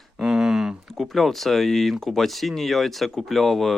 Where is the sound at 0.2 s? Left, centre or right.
Right.